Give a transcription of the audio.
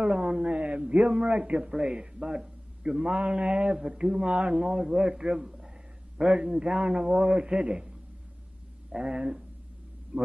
On Jim Rector place, about a mile and a half or 2 miles northwest of present town of Oil City. And